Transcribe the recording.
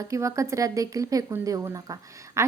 किंवा कचऱ्यात देखील फेकून देऊ नका.